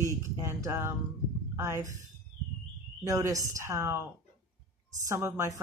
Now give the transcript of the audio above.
Week, and I've noticed how some of my